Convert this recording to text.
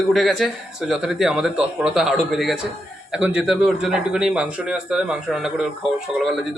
উঠে গেছে, সো যথারীতি আমাদের তৎপরতা আরও বেড়ে গেছে। এখন যেতে হবে ওর জন্য একটুখানি মাংস নিয়ে আসতে হবে, মাংস রান্না করে ওর খাওয়ার সকালবেলা যে।